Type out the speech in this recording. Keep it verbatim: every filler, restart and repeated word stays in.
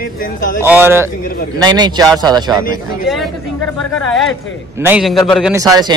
और नहीं नहीं चार सादा शावरमे। एक जिंगर बर्गर आया इथे। नहीं, जिंगर बर्गर नहीं, सारे सेम।